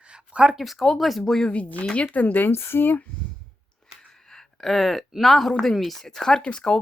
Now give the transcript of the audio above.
Харківська область, бойові дії, тенденції на грудень місяць. Харківська.